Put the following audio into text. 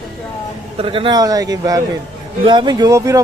Terkenal saiki Mbah Amin. Mbah Amin nggawa piro?